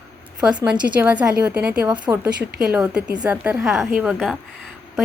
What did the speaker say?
First मंथची जेव्हा झाली होती ना, तेव्हा फोटोशूट केलं होतं तिचा. तर हा हे बघा.